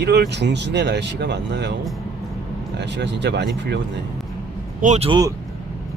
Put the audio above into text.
1월 중순의 날씨가 맞나요? 날씨가 진짜 많이 풀렸네. 저.